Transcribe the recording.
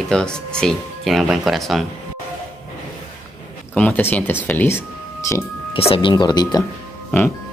Sí, tienen buen corazón. ¿Cómo te sientes? ¿Feliz? Sí, que estás bien gordita. ¿Mm?